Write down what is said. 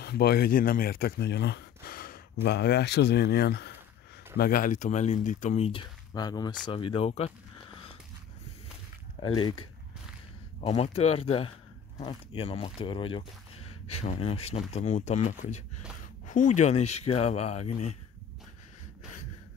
Baj, hogy én nem értek nagyon a vágáshoz, én ilyen megállítom, elindítom, így vágom össze a videókat. Elég amatőr, de hát ilyen amatőr vagyok. Sajnos nem tanultam meg, hogy hogyan is kell vágni.